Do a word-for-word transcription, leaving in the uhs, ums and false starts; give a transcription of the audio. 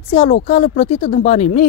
Locală plătită din banii mei.